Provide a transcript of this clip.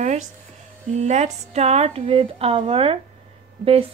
Let's start with our basic.